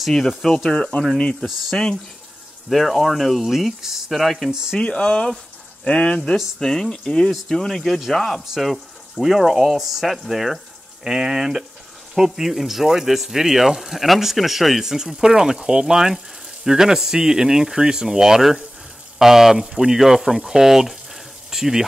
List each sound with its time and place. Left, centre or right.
0.4 s speech: centre
1.7 s speech: centre
2.7 s speech: centre
4.5 s speech: centre
4.7 s speech: centre
6.3 s speech: centre